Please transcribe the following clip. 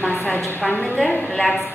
Massage பண்ணுங்கள், relax.